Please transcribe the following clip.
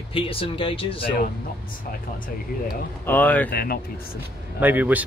Peterson gauges? They are not. I can't tell you who they are. They're not Peterson. Maybe we're